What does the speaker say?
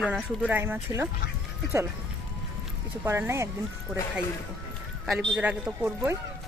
না, শুধু রাইমা ছিল। চলো কিছু করার নাই, একদিন করে খাইয়ে দেবো। কালী পুজোর আগে তো করবোই।